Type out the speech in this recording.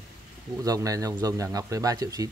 Bộ rồng này, rồng nhà ngọc đấy 3,9 triệu.